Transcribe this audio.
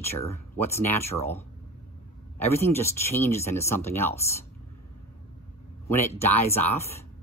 What's natural, everything just changes into something else. When it dies off,